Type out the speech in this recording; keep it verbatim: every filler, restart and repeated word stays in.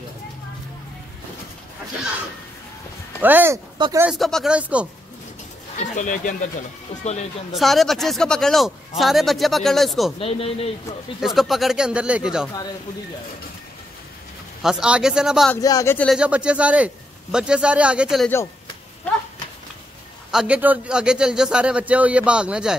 ओए पकड़ो इसको, पकड़ो इसको, इसको लेके अंदर चलो, उसको लेके अंदर। सारे बच्चे इसको पकड़ लो, सारे बच्चे पकड़ लो इसको। नहीं नहीं नहीं, इसको पकड़ के अंदर लेके जाओ। सारे खुद ही जाएगा। हंस आगे से ना भाग जाए, आगे चले जाओ बच्चे सारे, बच्चे सारे आगे चले जाओ, आगे तो आगे चल जाओ सारे बच्चे, हो ये भाग ना जाए।